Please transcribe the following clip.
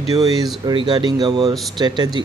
Video is regarding our strategy.